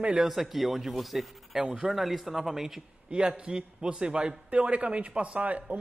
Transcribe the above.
Semelhança aqui, onde você é um jornalista novamente e aqui você vai teoricamente passar